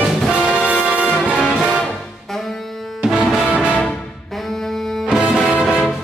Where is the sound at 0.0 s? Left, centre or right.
Centre.